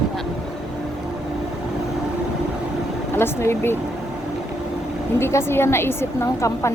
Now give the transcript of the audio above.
Nga. Alas 9. Hindi kasi yan naisip ng company.